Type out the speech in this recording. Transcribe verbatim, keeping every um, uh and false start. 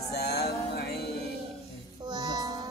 Sam'i.